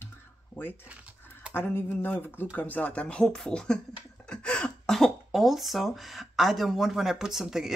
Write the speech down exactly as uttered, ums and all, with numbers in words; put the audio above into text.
Wait, I don't even know if glue comes out. I'm hopeful. Also, I don't want when I put something